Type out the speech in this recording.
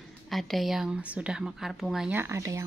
Ada yang sudah mekar bunganya, ada yang